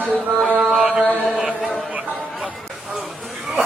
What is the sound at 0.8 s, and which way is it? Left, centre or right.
Mantra, centre.